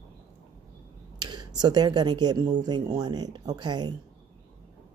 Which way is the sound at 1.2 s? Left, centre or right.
Centre.